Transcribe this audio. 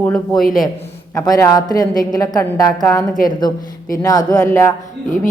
സ്കൂളിൽ പോയില്ലേ, അപ്പോൾ രാത്രി എന്തെങ്കിലുമൊക്കെ ഉണ്ടാക്കാമെന്ന് കരുതും. പിന്നെ അതുമല്ല, ഈ.